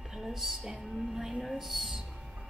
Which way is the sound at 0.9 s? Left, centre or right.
Centre.